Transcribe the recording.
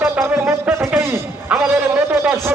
ধর্মের মধ্যে থেকেই আমাদের মতো দর্শন।